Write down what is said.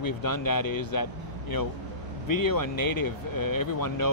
We've done that is that, you know, video and native, everyone knows.